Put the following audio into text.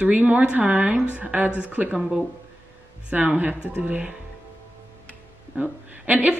3 more times. I'll just click them both so I don't have to do that. Oh. And if